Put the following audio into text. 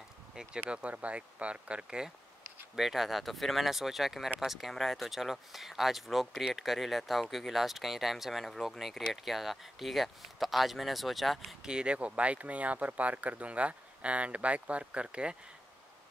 एक जगह पर बाइक पार्क करके बैठा था, तो फिर मैंने सोचा कि मेरे पास कैमरा है तो चलो आज व्लॉग क्रिएट कर ही लेता हूँ, क्योंकि लास्ट कई टाइम से मैंने व्लॉग नहीं क्रिएट किया था, ठीक है। तो आज मैंने सोचा कि देखो बाइक मैं यहाँ पर पार्क कर दूँगा and bike park करके।